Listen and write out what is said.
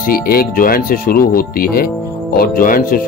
किसी एक जॉइंट से शुरू होती है और जॉइंट से।